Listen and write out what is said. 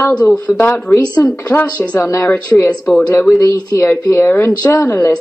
Waldorf about recent clashes on Eritrea's border with Ethiopia and journalist